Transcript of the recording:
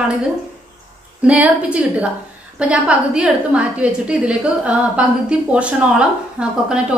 ഇത് നേർപ്പിച്ച് കിട്ടുക. അപ്പം ഞാൻ പകുതി എടുത്ത് മാറ്റി വെച്ചിട്ട് ഇതിലേക്ക് പകുതി പോർഷനോളം കൊക്കനട്ട്.